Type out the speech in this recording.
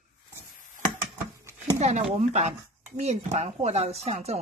现在呢，我们把面团和到像这种。